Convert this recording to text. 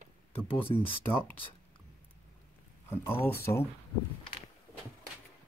The buzzing stopped, and also.